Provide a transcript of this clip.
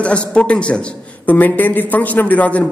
Are supporting cells to maintain the function of neurons in.